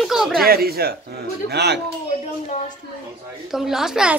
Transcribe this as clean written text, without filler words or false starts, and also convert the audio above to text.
Cobra. जहरी छ। नाग। तुम लास्ट में।